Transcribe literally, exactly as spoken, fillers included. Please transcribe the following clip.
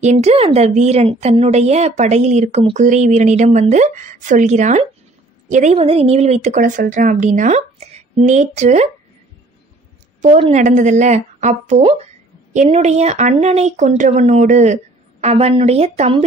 என்று அந்த வீரன் தன்னுடைய படையில் இருக்கும் குதிரை வீரனிடம் வந்து சொல்கிறான். எதை வந்து நினைவில் வைத்துக்கொள்ள சொல்கிறான் அப்படின்னா, நேற்று போர் நடந்ததில்ல, அப்போ என்னுடைய அண்ணனை கொன்றவனோடு அவனுடைய தம்பி.